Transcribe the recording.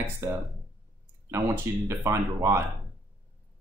Next step, and I want you to define your why.